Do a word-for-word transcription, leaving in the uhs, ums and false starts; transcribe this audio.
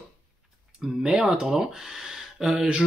Mais en attendant, euh, je